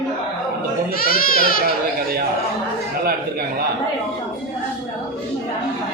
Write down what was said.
அந்த பொண்ணு படித்து கலெக்டர் ஆகுறது கதையா? நல்லா எடுத்திருக்காங்களா?